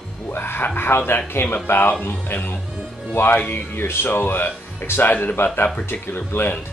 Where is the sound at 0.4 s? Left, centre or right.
Left.